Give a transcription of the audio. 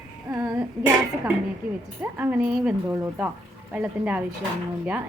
Gas കമ്മിയാക്കി വെച്ചിട്ട് അങ്ങനെ വെന്തോളൂ കേട്ടോ. വെള്ളത്തിന്റെ ആവശ്യമൊന്നുമില്ല.